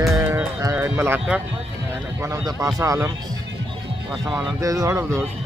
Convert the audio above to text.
In Malacca, and at one of the Pasar Malams, there's a lot of those.